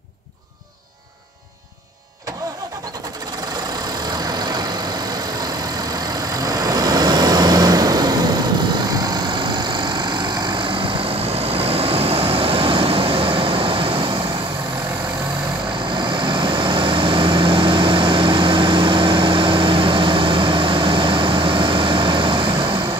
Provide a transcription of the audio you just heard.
(no speech)